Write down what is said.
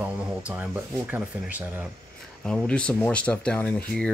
The whole time, but we'll kind of finish that up. We'll do some more stuff down in here.